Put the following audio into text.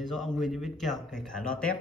Rõ nguyên những vết keo, kể cả loa tép.